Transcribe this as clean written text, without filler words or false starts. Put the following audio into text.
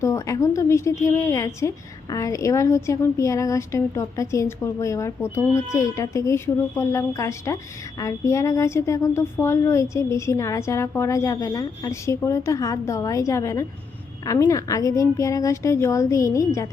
তো এখন তো বৃষ্টি থেমে গেছে। আর এবার হচ্ছে এখন পেয়ারা গাছটা আমি টবটা চেঞ্জ করব। এবার প্রথম হচ্ছে এইটা থেকেই শুরু করলাম কাজটা। আর পেয়ারা গাছে তো এখন তো ফল রয়েছে, বেশি নাড়াচাড়া করা যাবে না, আর সে করে তো হাত দেওয়াই যাবে না। আমি না আগের দিন পেয়ারা গাছটায় জল দিইনি, যাতে।